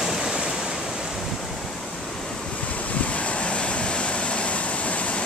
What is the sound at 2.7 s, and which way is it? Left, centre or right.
Waves, left.